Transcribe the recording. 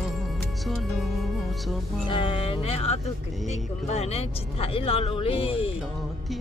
Nè ở tôi cứ đi cũng bà nè chỉ thấy lo lù đi.